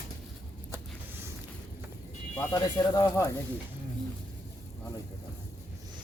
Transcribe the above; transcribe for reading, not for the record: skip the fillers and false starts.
পাতারে ছেড়ে দেওয়া হয় নাকি? ভালোই তো তাহলে।